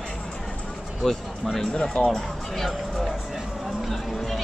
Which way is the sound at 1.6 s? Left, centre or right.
Left.